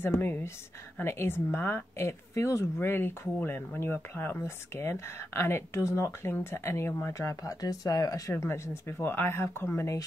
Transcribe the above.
A mousse and it is matte. It feels really cooling when you apply it on the skin, and it does not cling to any of my dry patches. So I should have mentioned this before, I have combination.